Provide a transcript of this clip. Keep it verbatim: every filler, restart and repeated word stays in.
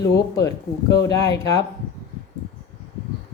รู้เปิด Google ได้ครับ